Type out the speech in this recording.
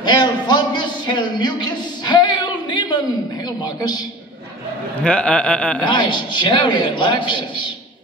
Hail fungus, hail mucus. Hail Neiman, hail Marcus. Nice chariot, Lexus.